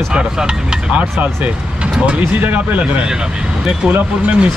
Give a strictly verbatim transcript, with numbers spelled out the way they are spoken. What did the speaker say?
आठ साल से। आठ साल से और इसी जगह पे लग रहा है। जगह पे। कोल्हापुर में।